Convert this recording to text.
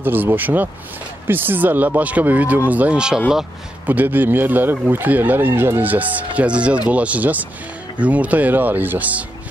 Boşuna. Biz sizlerle başka bir videomuzda inşallah bu dediğim yerleri, kuytu yerleri inceleyeceğiz. Gezeceğiz, dolaşacağız. Yumurta yeri arayacağız.